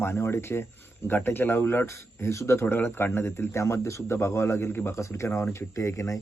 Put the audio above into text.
मानेवाडीचे गटाचे live lots हे सुद्धा थोड्या वेळात काढण्यात येतील. त्यामध्ये सुद्धा बघावं लागेल की बकासूरच्या नावाने चिठ्ठी आहे की नाही.